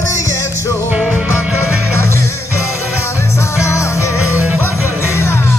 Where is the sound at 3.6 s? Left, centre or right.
Left.